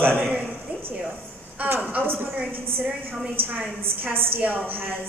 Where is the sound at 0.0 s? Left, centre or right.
Right.